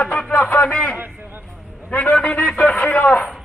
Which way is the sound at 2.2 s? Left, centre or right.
Left.